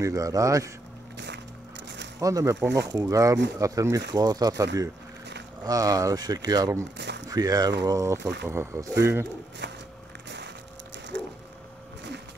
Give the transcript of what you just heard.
Mi garage, donde me pongo a jugar, a hacer mis cosas, salir a chequear fierros o cosas así.